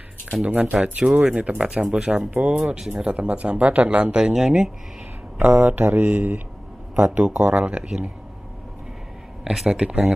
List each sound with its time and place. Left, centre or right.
0.5 s speech: right
5.4 s speech: right
9.4 s speech: centre
9.7 s speech: centre